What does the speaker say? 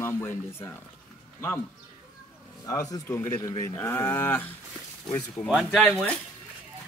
Mambo yaende sawa. Mama. Ah, sisi tuongelee pembeni. Ah. Huwezi One time, eh?